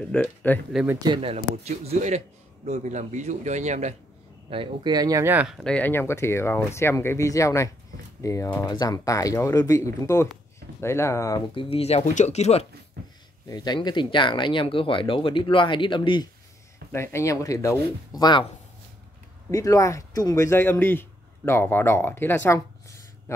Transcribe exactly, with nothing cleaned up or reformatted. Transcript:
Đây, đây lên bên trên này là một triệu rưỡi đây. Đôi mình làm ví dụ cho anh em đây. Đấy, ok anh em nhá. Đây anh em có thể vào xem cái video này để uh, giảm tải cho đơn vị của chúng tôi. Đấy là một cái video hỗ trợ kỹ thuật để tránh cái tình trạng là anh em cứ hỏi đấu vào đít loa hay đít âm ly. Đây anh em có thể đấu vào đít loa chung với dây âm ly, đỏ vào đỏ, thế là xong.